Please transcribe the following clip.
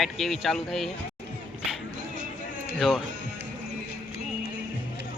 Light કેવી ચાલુ થઈ છે જો.